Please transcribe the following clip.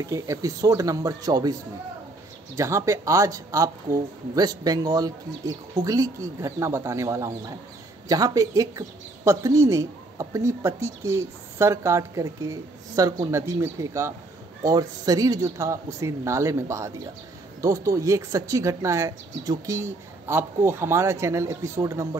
के episode number 24 में, जहां पे आज आपको वेस्ट बंगाल की एक हुगली की घटना बताने वाला हूं मैं, जहां पे एक पत्नी ने अपनी पति के सर काट करके सर को नदी में फेंका और शरीर जो था उसे नाले में बहा दिया। दोस्तों, ये एक सच्ची घटना है जो कि आपको हमारा channel episode number